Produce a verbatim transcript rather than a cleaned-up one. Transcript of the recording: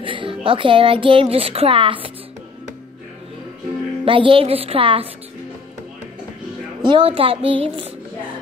Okay, my game just crashed. My game just crashed. You know what that means?